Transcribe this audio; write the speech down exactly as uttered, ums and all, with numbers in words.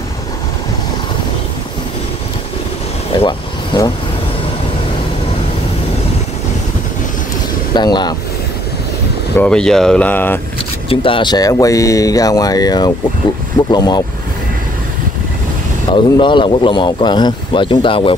Đây các bạn, đó. Đang làm. Rồi bây giờ là chúng ta sẽ quay ra ngoài quốc, quốc lộ một. Ở hướng đó là quốc lộ một các bạn ha. Và chúng ta quẹo.